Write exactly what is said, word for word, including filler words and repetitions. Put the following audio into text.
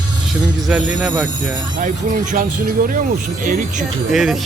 Şunun güzelliğine bak ya. Tayfun'un şansını görüyor musun? Erik çıkıyor. Erik.